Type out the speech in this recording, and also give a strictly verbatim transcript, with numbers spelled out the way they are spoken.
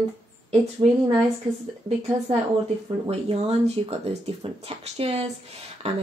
It's really nice 'cause because they're all different weight yarns, you've got those different textures, and